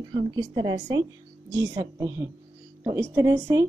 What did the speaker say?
हम किस तरह से जी सकते हैं। तो इस तरह से।